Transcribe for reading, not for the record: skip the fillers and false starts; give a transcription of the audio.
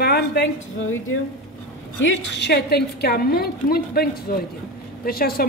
Bem, bem cozido. Este recheio tem que ficar muito, muito bem cozido. Deixar só.